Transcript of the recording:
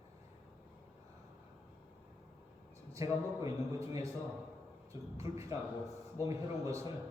제가 먹고 있는 것 중에서 좀 불필요하고 몸에 해로운 것을.